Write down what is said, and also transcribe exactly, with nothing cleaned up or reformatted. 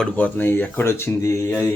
పడిపోతున్నాయి, ఎక్కడొచ్చింది అది.